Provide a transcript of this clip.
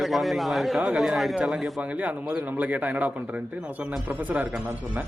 குழந்தைங்களாம் இருக்கா, கல்யாணம் ஆயிடுச்சாலாம் கேட்பாங்க இல்லையா? அந்த மாதிரி நம்மள கேட்டா என்னடா பண்றேன்ட்டு நான் சொன்னேன், ப்ரொஃபஸரா இருக்கேன்னு சொன்னேன்.